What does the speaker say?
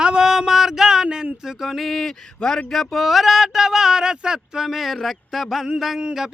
ఓ మార్గాన్నెంచుకొని వర్గ పోరాట వారసత్వమే రక్తబంధంగా.